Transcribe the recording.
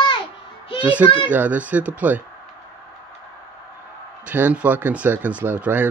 Just hit the, yeah, just hit the play. 10 fucking seconds left right here.